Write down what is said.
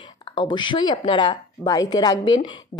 অবশ্যই আপনারা বাড়িতে রাখবেন।